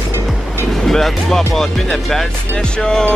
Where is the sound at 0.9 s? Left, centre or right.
Centre.